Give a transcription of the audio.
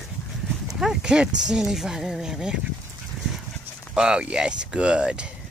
A cute silly bugger, baby. Oh, yes, good.